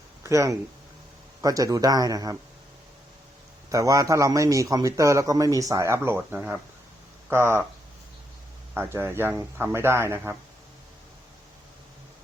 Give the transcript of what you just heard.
เครื่อง ก็จะดูได้นะครับ แต่ว่าถ้าเราไม่มีคอมพิวเตอร์แล้วก็ไม่มีสายอัปโหลดนะครับ ก็ อาจจะยังทำไม่ได้นะครับ